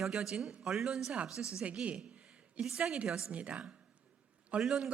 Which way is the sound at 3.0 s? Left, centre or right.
Centre.